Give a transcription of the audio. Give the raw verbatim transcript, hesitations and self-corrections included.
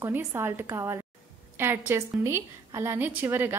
కొని సాల్ట్ కావాలి యాడ్ చేసుకోండి. అలానే చివరిగా.